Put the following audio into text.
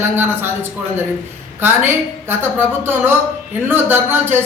తెలంగాణ సాధించుకోవడం జరిగింది. కానీ గత ప్రభుత్వంలో ఎన్నో ధర్నాలు చేసి.